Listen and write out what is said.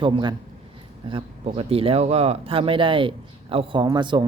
ชมกัน นะครับ ปกติแล้วก็ถ้าไม่ได้เอาของมาส่ง